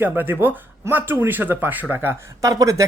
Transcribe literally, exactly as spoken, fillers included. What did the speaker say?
আমরা দেবো মাত্র উনিশ হাজার পাঁচশো টাকা। তারপরে।